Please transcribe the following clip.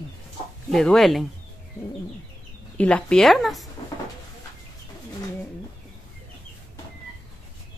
¿Le duelen? ¿Y las piernas?